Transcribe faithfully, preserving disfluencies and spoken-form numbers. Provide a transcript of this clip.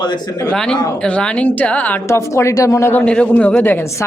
Running রানিংটা আর top কোয়ালিটির মনে করেন এরকমই হবে। দেখেন।